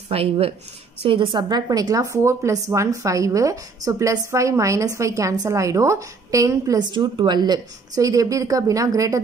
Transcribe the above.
5. So இதை subtract பண்ணிக்கலாம். 4 plus 1 5. So plus 5 minus 5 cancel ஆகிடும். 10 plus 2 12. So இது எப்படி இருக்குது அப்படின்னா கிரேட்டர்.